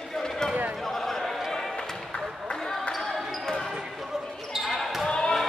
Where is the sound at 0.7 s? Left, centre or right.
Centre.